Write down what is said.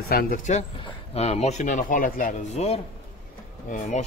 Sandiqcha. Mashinani holatlari zo'r.